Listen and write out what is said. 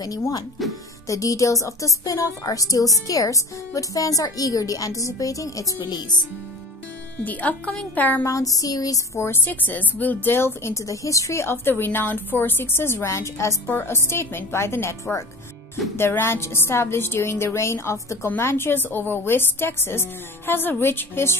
2021. The details of the spin-off are still scarce, but fans are eagerly anticipating its release. The upcoming Paramount series Four Sixes will delve into the history of the renowned Four Sixes Ranch as per a statement by the network. The ranch, established during the reign of the Comanches over West Texas, has a rich history.